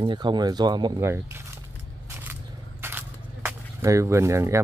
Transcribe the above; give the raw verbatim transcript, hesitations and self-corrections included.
Hay không là do mọi người. Đây vườn nhà em.